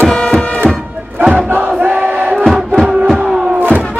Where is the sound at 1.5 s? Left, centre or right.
Right.